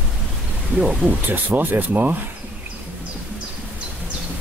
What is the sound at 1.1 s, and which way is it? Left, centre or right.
Speech, right.